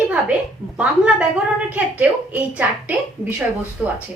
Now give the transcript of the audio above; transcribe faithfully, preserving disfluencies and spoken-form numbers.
এইভাবে বাংলা ব্যাকরণের ক্ষেত্রেও এই চারটে বিষয়বস্তু আছে।